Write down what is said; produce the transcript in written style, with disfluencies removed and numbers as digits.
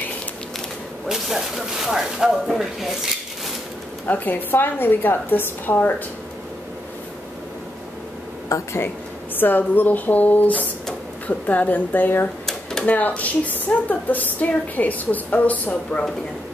Where's that other part? Oh, there it is. Okay, finally we got this part. Okay, so the little holes, put that in there. Now, she said that the staircase was oh so broken.